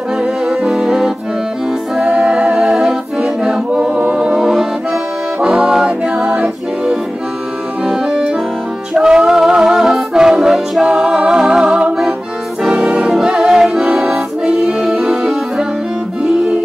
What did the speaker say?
В серці не мокне пам'яті злість. Часто ночами син мені сниться.